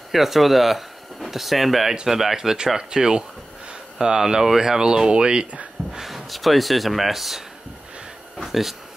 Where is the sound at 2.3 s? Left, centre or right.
Centre.